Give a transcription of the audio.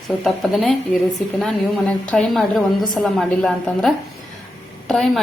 So ತಪ್ಪದೇ ಈ ರೆಸಿಪಿನ ನೀವು ಮನೆಗೆ ಟ್ರೈ ಮಾಡ್ರಿ. ಒಂದು ಸಲ ಮಾಡಿಲ್ಲ ಅಂತಂದ್ರೆ ಟ್ರೈ ಮಾಡಿ.